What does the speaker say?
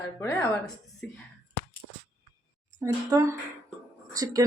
তারপরে আবার আসতেছি। এই তো চিকেন।